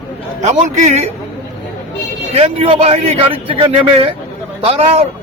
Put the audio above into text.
এমনকি কেন্দ্রীয় বাহিনী গাড়ির থেকে নেমে তারা।